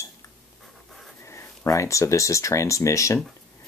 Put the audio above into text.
Right, so this is transmission.